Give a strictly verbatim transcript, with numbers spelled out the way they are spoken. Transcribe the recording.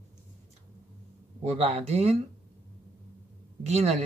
وبعدين جينا.